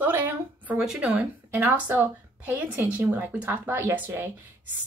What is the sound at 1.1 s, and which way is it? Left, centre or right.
A woman's voice, right.